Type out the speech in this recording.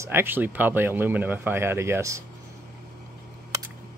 It's actually probably aluminum if I had to guess.